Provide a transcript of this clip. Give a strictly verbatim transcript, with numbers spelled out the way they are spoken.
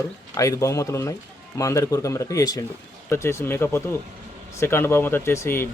ఐదు బహుమతులు ఉన్నాయి. మా అందరి కోరిక మేరకు చేసిండు. వచ్చేసి మేకపోతు, సెకండ్ బహుమతి వచ్చేసి.